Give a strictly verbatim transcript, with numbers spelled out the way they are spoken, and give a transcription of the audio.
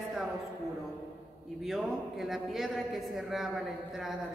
Estaba oscuro, y vio que la piedra que cerraba la entrada.